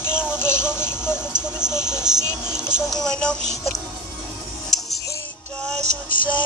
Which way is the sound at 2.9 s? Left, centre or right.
Centre.